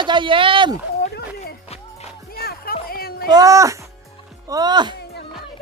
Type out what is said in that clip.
ใจเย็น โอ้ดูดิ เนี่ยเข้าเองเลย โอ้ยโอ้ย อย่างง่าย